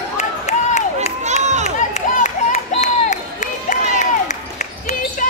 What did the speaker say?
Let's go! Let's go! Let's go, Panthers! Defense! Defense!